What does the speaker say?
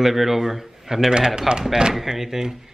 Deliver it over. I've never had a pop bag or anything.